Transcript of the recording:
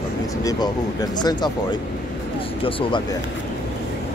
Community neighborhood. And the center for it is just over there.